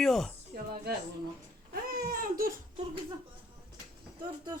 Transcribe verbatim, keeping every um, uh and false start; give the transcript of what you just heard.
Yok. Yalagar bunu. Aa, dur, dur kızım. Dur, dur.